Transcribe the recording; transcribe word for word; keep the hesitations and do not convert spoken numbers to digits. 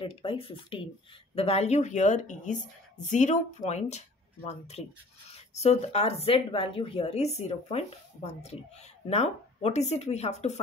By fifteen. The value here is zero point one three. So the, our Z value here is zero point one three. Now what is it we have to find?